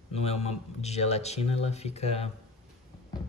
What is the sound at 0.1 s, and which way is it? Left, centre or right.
Speech, centre.